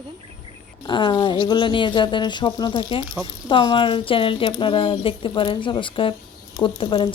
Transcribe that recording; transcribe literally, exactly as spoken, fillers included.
এগুলো নিয়ে যাদের স্বপ্ন থাকে, তো আমার চ্যানেলটি আপনারা দেখতে পারেন, সাবস্ক্রাইব করতে পারেন।